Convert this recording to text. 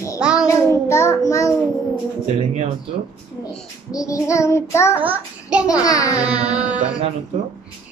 Bau untuk mau. Telinga untuk? Telinga untuk dengar. Tangan untuk?